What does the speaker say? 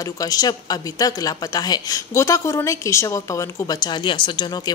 का शव अभी तक लापता है। गोताखोरों ने केशव और पवन को बचा लिया। स्वजनों के।